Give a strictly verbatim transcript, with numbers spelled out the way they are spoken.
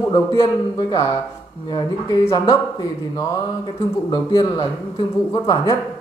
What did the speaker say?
Vụ đầu tiên với cả những cái giám đốc thì thì nó cái thương vụ đầu tiên là những thương vụ vất vả nhất.